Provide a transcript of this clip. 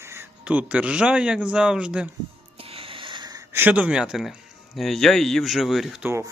Тут іржа, як завжди. Щодо вм'ятини, я її вже виріхтував.